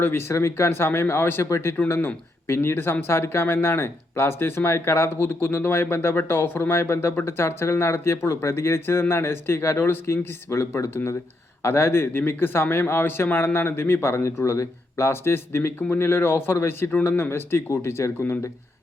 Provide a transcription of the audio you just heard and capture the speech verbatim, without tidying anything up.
വിശ്രമിക്കാൻ സമയം ആവശ്യപ്പെട്ടിട്ടുണ്ടെന്നും പിന്നീട് സംസാരിക്കാമെന്നാണ് ബ്ലാസ്റ്റേഴ്സുമായി കരാർ പുതുക്കുന്നതുമായി ബന്ധപ്പെട്ട ഓഫറുമായി ബന്ധപ്പെട്ട ചർച്ചകൾ നടത്തിയപ്പോൾ പ്രതികരിച്ചതെന്നാണ് എസ് ടി കരോളിസ് സ്കിൻകിസ് വെളിപ്പെടുത്തുന്നത്. അതായത് ദിമിക്ക് സമയം ആവശ്യമാണെന്നാണ് ദിമി പറഞ്ഞിട്ടുള്ളത്. ബ്ലാസ്റ്റേഴ്സ് ദിമിക്ക് മുന്നിൽ ഒരു ഓഫർ വെച്ചിട്ടുണ്ടെന്നും എസ് ടി കൂട്ടിച്ചേർക്കുന്നുണ്ട്.